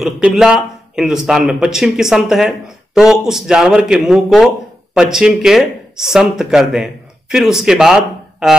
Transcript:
और किबला हिंदुस्तान में पश्चिम की सम्त है, तो उस जानवर के मुंह को पश्चिम के सम्त कर दें। फिर उसके बाद।